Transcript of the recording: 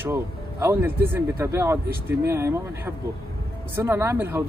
أو نلتزم بتباعد اجتماعي ما بنحبه. وصرنا نعمل هودول.